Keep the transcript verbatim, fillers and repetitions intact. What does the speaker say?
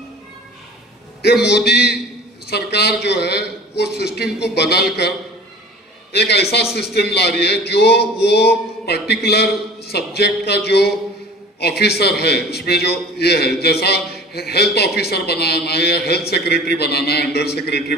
ये मोदी सरकार जो है वो सिस्टम को बदल कर एक ऐसा सिस्टम ला रही है जो वो पर्टिकुलर सब्जेक्ट का जो ऑफिसर है, उसमें जो ये है, जैसा हेल्थ ऑफिसर बनाना है या हेल्थ सेक्रेटरी बनाना है, अंडर सेक्रेटरी।